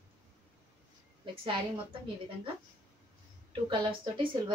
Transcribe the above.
Like sari మొత్తం ఈ విధంగా టూ కలర్స్ తోటి సిల్వర్.